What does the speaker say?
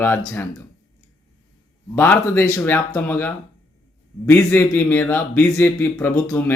రాజ్యాంగం. భారతదేశ వ్యాప్తముగా బీజేపీ మీద, బీజేపీ ప్రభుత్వం.